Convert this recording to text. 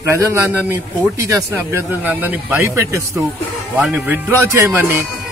ప్రజలందరినీ, పోటీ చేస్తున్న అభ్యర్థులందరినీ భయపెట్టిస్తూ వాళ్ళని విత్డ్రా చేయమని.